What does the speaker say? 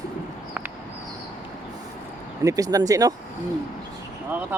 Nipis tansi, no? Nakakatakot.